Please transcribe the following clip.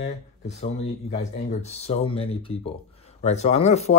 Because so many, you guys angered so many people. Right, so I'm gonna fly.